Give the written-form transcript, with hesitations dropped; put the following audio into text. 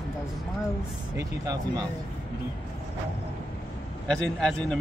18,000 miles. 18,000 miles. As in.